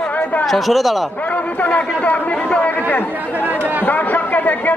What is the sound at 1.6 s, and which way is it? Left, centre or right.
Speech, left.